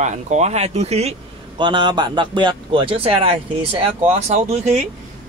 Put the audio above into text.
Bạn có hai túi khí. Còn bản đặc biệt của chiếc xe này thì sẽ có 6 túi khí.